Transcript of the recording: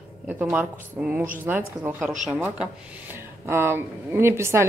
Эту марку муж знает, сказал, хорошая марка. Мне писали.